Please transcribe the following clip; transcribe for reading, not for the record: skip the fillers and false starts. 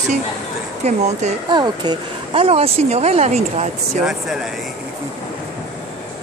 Sì. Piemonte. Piemonte. Ah, ok. Allora signore, la ringrazio. Grazie a lei.